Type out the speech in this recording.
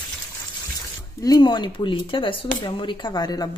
Limoni puliti, adesso dobbiamo ricavare la